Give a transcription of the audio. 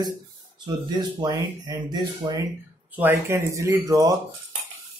So this point and this point, so I can easily draw.